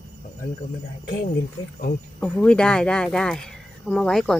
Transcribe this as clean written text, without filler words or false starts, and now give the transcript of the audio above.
บางอันก็ไม่ได้แข้งดินแข้งเอา โอ้ยได้ได้ได้เอามาไว้ก่อน